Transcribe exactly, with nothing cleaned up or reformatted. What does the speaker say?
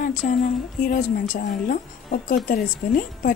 Channel. ఈరోజు మన ఛానల్లో ఒక కొత్త రెసిపీని.